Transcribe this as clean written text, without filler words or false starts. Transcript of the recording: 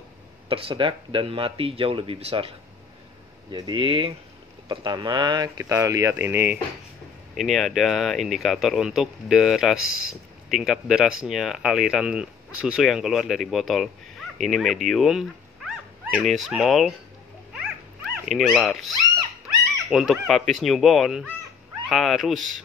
tersedak dan mati jauh lebih besar. Jadi pertama kita lihat ini. Ini ada indikator untuk deras, tingkat derasnya aliran susu yang keluar dari botol. Ini medium, ini small, ini large. Untuk puppies newborn harus